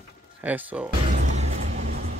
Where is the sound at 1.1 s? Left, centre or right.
Right.